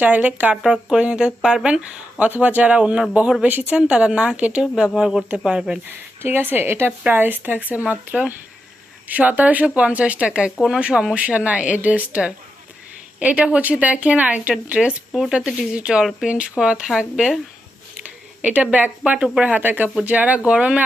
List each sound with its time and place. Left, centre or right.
0.0 s speech: right
0.7 s speech: right
4.8 s speech: centre
5.9 s a woman's voice: right
7.1 s speech: right; by 17.3 s centre
18.0 s speech: right